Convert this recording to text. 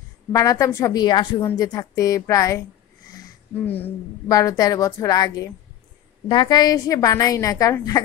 বানাতাম সবই আশুগঞ্জে থাকতে প্রায় 12-13 বছর আগে। ঢাকায় এসে বানাই না, কারণ ঢাকা।